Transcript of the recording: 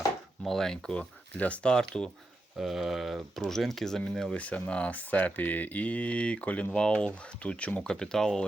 маленьку для старту. Пружинки замінилися на сцепі і колінвал тут чому капітал.